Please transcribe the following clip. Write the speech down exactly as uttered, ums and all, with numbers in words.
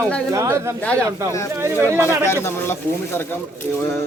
യാതൊരു സംശയവും ഉണ്ടാവും. മലക്കാരും തമ്മിലുള്ള ഭൂമി തർക്കം. ഏഹ്,